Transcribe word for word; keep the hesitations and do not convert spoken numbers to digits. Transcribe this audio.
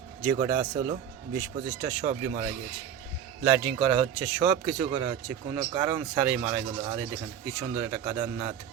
যে কটা আছে হলো বিশ পঁচিশটা, সবই মারা গিয়েছে। লাইটিং করা হচ্ছে, সব কিছু করা হচ্ছে, কোনো কারণ ছাড়াই মারা গেল। আর এই দেখেন কি সুন্দর একটা কাদারনাথ।